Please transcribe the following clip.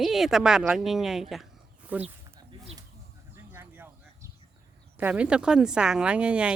มีแต่บ้านหลังใหญ่ๆจ้ะคุณ แต่มีแต่คนสร้างหลังใหญ่ๆ